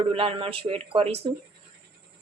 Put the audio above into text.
લાલ મરચું એડ કરીશું.